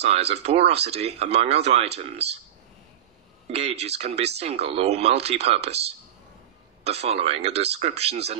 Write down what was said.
Size of porosity, among other items. Gauges can be single or multi-purpose. The following are descriptions and